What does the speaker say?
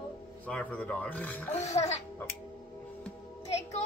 Sorry for the dog. Pickle.